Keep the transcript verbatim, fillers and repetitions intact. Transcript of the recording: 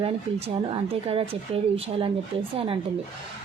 అని పిలిచాను, అంతే కదా చెప్పేది విషయాలు అని చెప్పేసి అని అంటుంది.